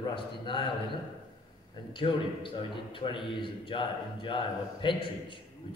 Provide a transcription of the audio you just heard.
Rusty nail in it and killed him. So he did 20 years in jail at Pentridge, which